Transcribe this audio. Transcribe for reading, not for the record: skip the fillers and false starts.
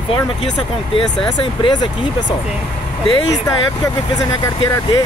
Forma que isso aconteça. Essa empresa aqui, pessoal, desde a época que eu fiz a minha carteira D,